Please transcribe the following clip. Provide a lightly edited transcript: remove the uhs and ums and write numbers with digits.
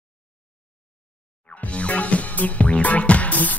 (no speech)